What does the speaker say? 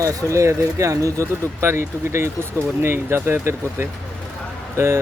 আসলে এদেরকে আমি যতটুকু পারি টুকিটাকি খোঁজখবর নেই যাতায়াতের পথে।